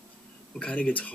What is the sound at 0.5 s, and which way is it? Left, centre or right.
Speech, centre.